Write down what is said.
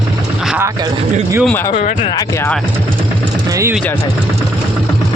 હા, કે ગયું મારે બેઠા નાખે. હા, એ વિચાર થાય.